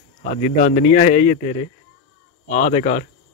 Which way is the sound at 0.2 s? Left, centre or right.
Left.